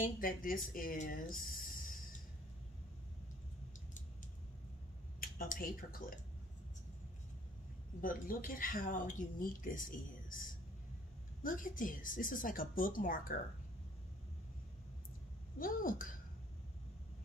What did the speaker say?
Think that this is a paper clip, but look at how unique this is. Look at this. This is like a bookmarker. Look.